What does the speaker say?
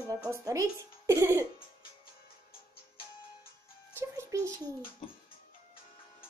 Vă costoriți? Ce faci, Piși?